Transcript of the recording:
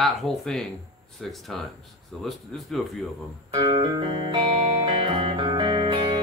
That whole thing 6 times. So let's do a few of them.